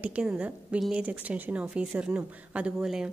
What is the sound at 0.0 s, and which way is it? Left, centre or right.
A woman's voice, centre.